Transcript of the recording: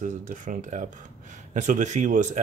This is a different app. And so the fee was